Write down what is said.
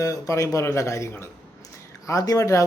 പറയും പോലല്ല കാര്യങ്ങൾ. ആദ്യമായിട്ട്.